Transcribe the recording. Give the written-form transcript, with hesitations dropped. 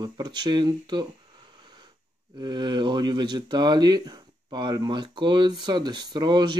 2%, oli vegetali, palma e colza, destrosio.